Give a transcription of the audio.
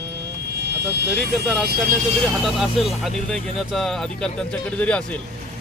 आता जरी करता राजकारण्याच्या जरी हातात असेल, हा निर्णय घेण्याचा अधिकार त्यांच्याकडे जरी असेल.